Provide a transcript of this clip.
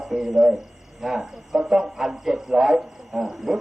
ปีเลยนะก็ต้อง1,700หรือ